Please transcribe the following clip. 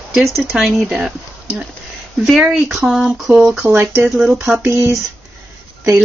Just a tiny bit. Very calm, cool, collected little puppies. They